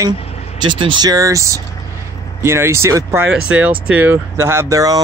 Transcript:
Just ensures, you know, you see it with private sales too. They'll have their own.